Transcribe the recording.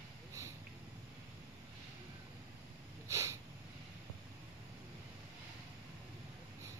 (no speech)